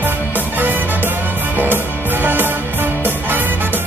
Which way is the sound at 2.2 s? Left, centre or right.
Right.